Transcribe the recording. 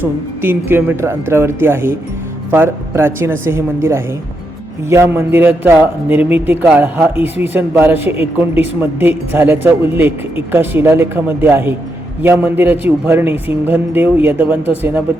3 kilometre अंतरावरती आहे. फार प्राचीन असे हे मंदिर आहे. या मंदिराचा निर्मिती काळ हा इसवी सन 1229मध्ये झाल्याचा उल्लेख एका शिलालेखामध्ये आहे. या मंदिराची उभारणी सिंघनदेव यादवांचा सेनापती.